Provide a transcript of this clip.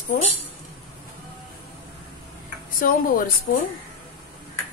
Spoon, சோம்பு 1 spoon.